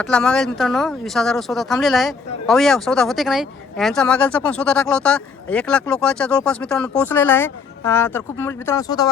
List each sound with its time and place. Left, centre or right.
0.0 s speech: centre